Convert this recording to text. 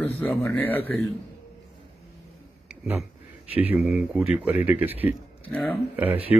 Zamanai aka yi. Na'am, shehi, mun gode ƙwarai da gaske. Na'am. Shehu.